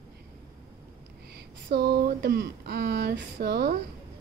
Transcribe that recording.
So.